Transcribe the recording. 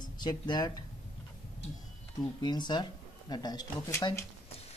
Check that two pins are attached. Okay, fine.